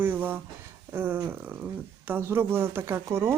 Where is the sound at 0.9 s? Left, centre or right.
Right.